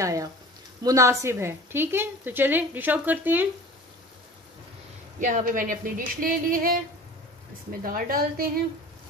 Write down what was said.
आया, मुनासिब है। ठीक है, तो चलें डिश आउट करते हैं। यहाँ पे मैंने अपनी डिश ले ली है, इसमें दाल डालते हैं।